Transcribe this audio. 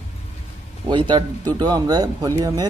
ওই তার দুটো আমরা ভলিউমের।